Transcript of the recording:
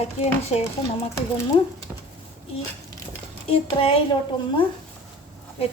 ആക്കിയതിന് ശേഷം നമുക്കിതൊന്ന് ഈ ട്രേയിലോട്ടൊന്ന്.